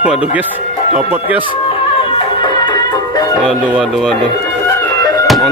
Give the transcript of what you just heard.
Waduh guys, copot guys. Waduh, waduh, waduh.